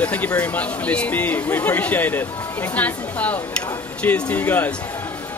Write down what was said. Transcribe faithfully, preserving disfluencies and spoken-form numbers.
So thank you very much for this beer. We appreciate it. It's nice and cold. Cheers to you guys.